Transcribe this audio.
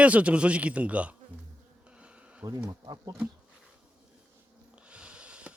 에서 정소시키던가. 버리면 딱 붙어.